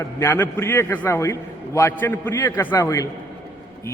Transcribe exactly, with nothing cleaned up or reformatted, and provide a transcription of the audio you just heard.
ज्ञानप्रिय कसा होईल, वाचनप्रिय कसा होईल.